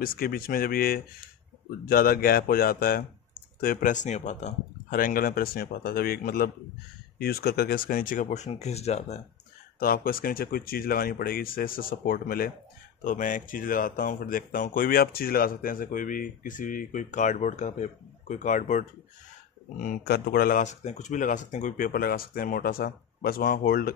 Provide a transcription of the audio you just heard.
इसके बीच में जब ये ज़्यादा गैप हो जाता है तो ये प्रेस नहीं हो पाता, हर एंगल में प्रेस नहीं हो पाता। जब ये मतलब यूज़ कर करके इसका नीचे का पोर्शन घिस जाता है, तो आपको इसके नीचे कोई चीज़ लगानी पड़ेगी जिससे इससे सपोर्ट मिले। तो मैं एक चीज़ लगाता हूँ, फिर देखता हूँ। कोई भी आप चीज़ लगा सकते हैं, जैसे कोई भी किसी भी कोई कार्डबोर्ड का टुकड़ा लगा सकते हैं, कुछ भी लगा सकते हैं, कोई पेपर लगा सकते हैं मोटा सा, बस वहाँ होल्ड।